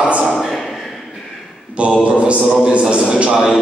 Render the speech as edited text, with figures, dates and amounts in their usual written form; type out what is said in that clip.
Praca, bo profesorowie zazwyczaj